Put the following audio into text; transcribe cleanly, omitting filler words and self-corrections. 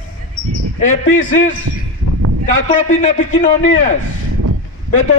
Επίσης, κατόπιν επικοινωνίας με τον